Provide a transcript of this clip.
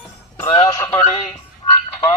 ప్రయాసపడి.